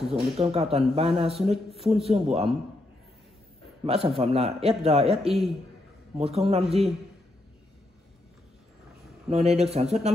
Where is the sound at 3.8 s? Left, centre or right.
Right.